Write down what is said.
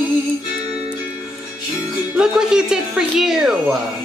Look what he did for you.